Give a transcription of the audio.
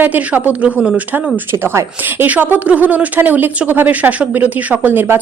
পঞ্চায়েতের শপথ গ্রহণ অনুষ্ঠান অনুষ্ঠিত হয়। এই শপথ গ্রহণ অনুষ্ঠানে উল্লেখযোগ্যভাবে শাসক বিরোধী সকল নির্বাচন।